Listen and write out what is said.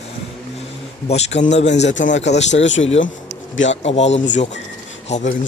Başkanına benzeten arkadaşlara söylüyorum. Bir akrabalığımız yok. Haberiniz.